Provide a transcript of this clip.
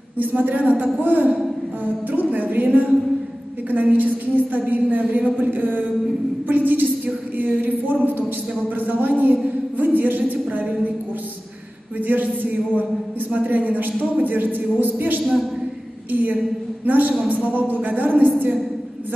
Несмотря на такое трудное время, экономически нестабильное время политических реформ, в том числе в образовании, вы держите правильный курс. Вы держите его, несмотря ни на что, вы держите его успешно. И наши вам слова благодарности.